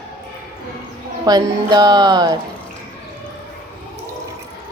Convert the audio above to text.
15.